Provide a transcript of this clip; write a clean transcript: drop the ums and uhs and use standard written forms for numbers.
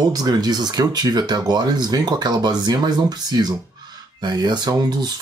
Todos os grandistas que eu tive até agora, eles vêm com aquela basezinha, mas não precisam, né? E esse é um dos